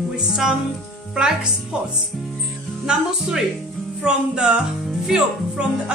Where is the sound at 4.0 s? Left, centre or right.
Centre.